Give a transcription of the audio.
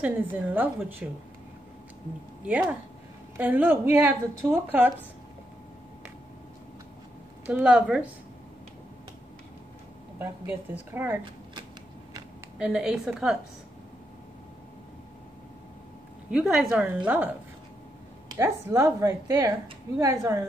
Is in love with you. Yeah. And look, we have the Two of Cups, the Lovers. If I can get this card. And the Ace of Cups. You guys are in love. That's love right there. You guys are in